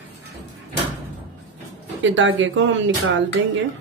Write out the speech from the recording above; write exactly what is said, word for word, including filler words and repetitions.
ये धागे को हम निकाल देंगे।